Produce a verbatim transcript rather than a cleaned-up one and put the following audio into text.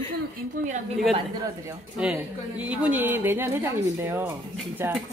인품이랑 미모 이건- 만들어드려. 네, 이- 이분이 내년 회장님인데요. 진짜.